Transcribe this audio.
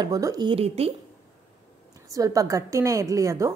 ಇರ್ಬೋದು ಈ ರೀತಿ ಸ್ವಲ್ಪ ಗಟ್ಟಿನೇ ಇರಲಿ ಅದು.